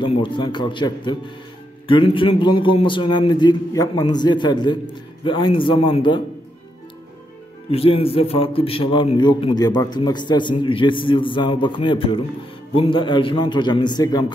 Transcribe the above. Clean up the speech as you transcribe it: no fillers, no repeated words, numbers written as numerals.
Ortadan kalkacaktır. Görüntünün bulanık olması önemli değil. Yapmanız yeterli. Ve aynı zamanda üzerinizde farklı bir şey var mı yok mu diye baktırmak isterseniz ücretsiz yıldızname bakımı yapıyorum. Bunu da Ercüment Hocam Instagram